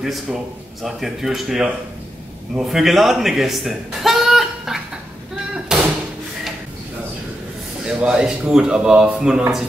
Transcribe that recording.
Disco, sagt der Türsteher, nur für geladene Gäste. Der war echt gut, aber 95.